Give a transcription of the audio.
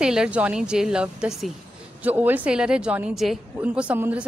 Sailor Johnny J loved the sea. जो old seller है Johnny जे, उनको समुद्र से।